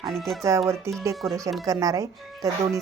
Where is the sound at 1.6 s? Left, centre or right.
Centre.